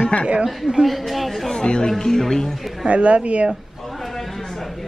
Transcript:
Thank you. Silly gilly. I love you.